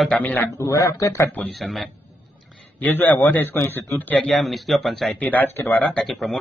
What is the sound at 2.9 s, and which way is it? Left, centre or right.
Speech, left.